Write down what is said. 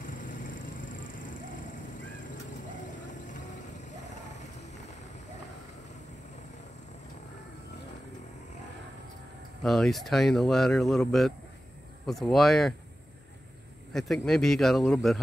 He's tying the ladder a little bit with the wire. I think maybe he got a little bit